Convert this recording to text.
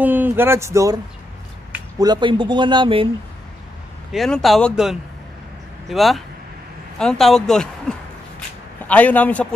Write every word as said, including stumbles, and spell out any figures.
Yung garage door, pula pa yung bubungan namin. Eh, anong tawag doon? Di ba? Anong tawag doon? Ayaw namin sa pula.